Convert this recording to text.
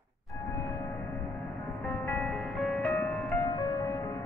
(no speech)